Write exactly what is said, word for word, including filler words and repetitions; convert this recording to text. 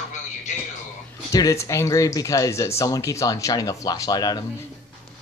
Will you do? Dude, it's angry because someone keeps on shining a flashlight at him.